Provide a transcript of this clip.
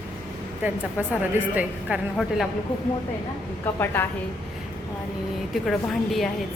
त्यांचा पसारा दिसतोय, कारण हॉटेल आपलं खूप मोठं आहे ना. कपाट आहे आणि तिकडं भांडी आहेत.